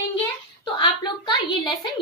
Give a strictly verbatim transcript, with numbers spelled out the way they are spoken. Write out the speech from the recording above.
तो आप लोग का ये लेसन।